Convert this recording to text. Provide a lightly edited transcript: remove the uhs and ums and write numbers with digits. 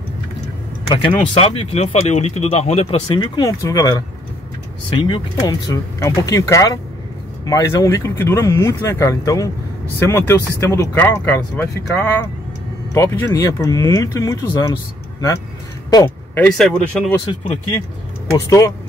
Pra quem não sabe, que nem eu falei, o líquido da Honda é pra 100 mil quilômetros, viu, galera? 100 mil quilômetros. É um pouquinho caro, mas é um líquido que dura muito, né, cara? Então, se você manter o sistema do carro, cara, você vai ficar top de linha por muitos e muitos anos, né? Bom, é isso aí, vou deixando vocês por aqui. Gostou?